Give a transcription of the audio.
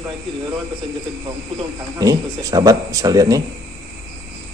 Nih, sahabat bisa lihat nih.